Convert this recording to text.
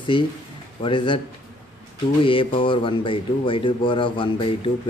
See what is that? 2a power 1 by 2 y to the power of 1 by 2.